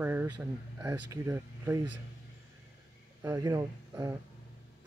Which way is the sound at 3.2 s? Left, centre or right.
Centre.